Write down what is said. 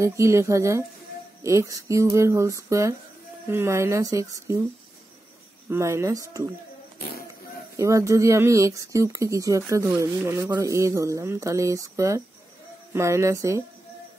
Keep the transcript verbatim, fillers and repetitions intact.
কি লেখা যায়? এক্স কিউবের whole square minus x cube minus two. এবার যদি আমি এক্স কিউবকে কিছু একটা ধরে নিই, মনে করো এ ধরলাম, তাহলে এ স্কোয়ার মাইনাস এ।